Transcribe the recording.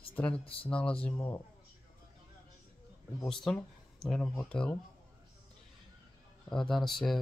Trenutno se nalazimo u Bostonu, u jednom hotelu. Danas je